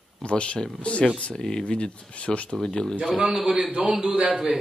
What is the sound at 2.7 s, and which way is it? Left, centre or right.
Speech, left.